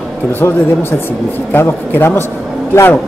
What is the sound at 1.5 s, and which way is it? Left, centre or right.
Speech, left.